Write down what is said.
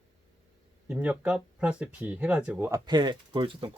입력값 플러스 b 해가지고 앞에 보여줬던.